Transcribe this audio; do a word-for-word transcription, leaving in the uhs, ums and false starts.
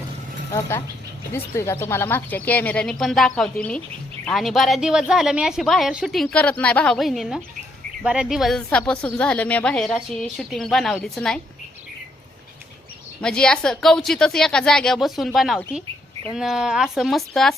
हो का, दिसतोय का तुम्हाला? मागच्या कॅमेऱ्याने पण दाखवते मी. आणि बऱ्याच दिवस झालं मी अशी बाहेर शूटिंग करत नाही भाऊ बहिणीनं. बऱ्याच दिवसापासून झालं मी बाहेर अशी शूटिंग बनवलीच नाही. म्हणजे असं कवचितच एका जाग्यावर बसून बनवती, पण अं, असं मस्त असं.